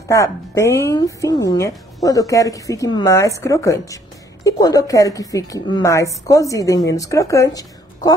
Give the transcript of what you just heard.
Tá bem fininha quando eu quero que fique mais crocante. E quando eu quero que fique mais cozida e menos crocante, corto.